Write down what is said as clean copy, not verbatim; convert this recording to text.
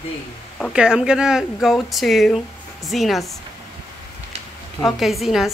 Okay, I'm gonna go to Zena's. Okay, Zena's.